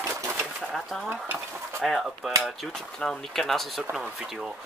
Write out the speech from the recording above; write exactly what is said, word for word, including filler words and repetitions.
Moet ik er even uithalen. Ah ja, op uh, het YouTube kanaal Nick Carnas is ook nog een video.